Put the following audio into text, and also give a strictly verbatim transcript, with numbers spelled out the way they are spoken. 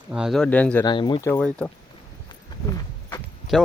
હા, જો ડેન્જર અહીંયા મૂક્યો હોય તો. કેવો?